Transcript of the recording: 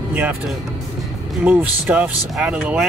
You have to move stuffs out of the way.